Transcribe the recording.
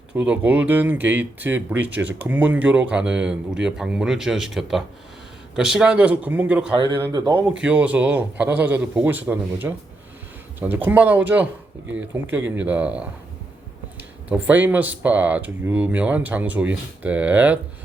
To the Golden Gate Bridge에서 금문교로 가는 우리의 방문을 지연시켰다. 그러니까 시간이 돼서 금문교로 가야 되는데 너무 귀여워서 바다사자들 보고 있었다는 거죠. 자, 이제 콤마 나오죠? 여기 동격입니다. The famous spot, 유명한 장소인 that.